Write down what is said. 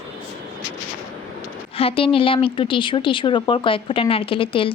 হাতে নিলাম একটু টিস্যু, টিস্যুর ওপর কয়েক ফোঁটা নারকেলের তেল।